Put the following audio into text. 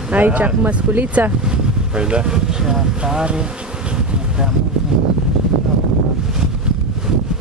Aici, cu măsculița. Păi da. Și asta are, nu prea mult.